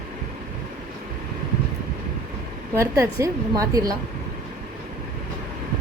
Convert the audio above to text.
வறுத்தாச்சு, மாற்றிடலாம்.